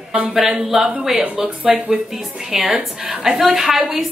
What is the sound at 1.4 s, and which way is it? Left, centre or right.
Speech, right.